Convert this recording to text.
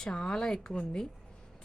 చాలా ఎక్కువ ఉంది.